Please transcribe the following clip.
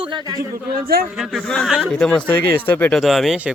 इथं मस्त की इस्त पेटवतो आम्ही.